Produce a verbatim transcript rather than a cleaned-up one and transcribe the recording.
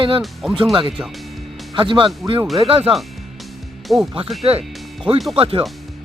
차이는 엄청나겠죠. 하지만 우리는 외관상 오 봤을 때 거의 똑같아요.